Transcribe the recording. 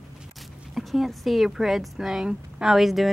I can't see your Preds thing. Oh, he's doing.